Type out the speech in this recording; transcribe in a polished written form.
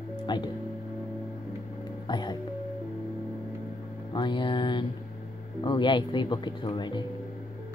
I do. I hope. Iron. Oh yay, 3 buckets already.